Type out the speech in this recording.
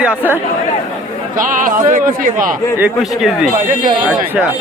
আছে 21 কেজি। আচ্ছা।